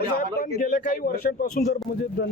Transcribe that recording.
पण गेल्या काही वर्षांपासून जर म्हणजे.